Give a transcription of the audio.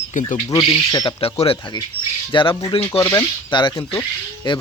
কিন্তু brooding set আপটা করে থাকি। যারা ব্রুডিং করবেন তারা কিন্তু।